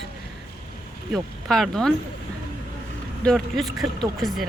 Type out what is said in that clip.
Yok pardon. 449 lira.